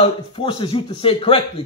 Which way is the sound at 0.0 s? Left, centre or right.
Centre.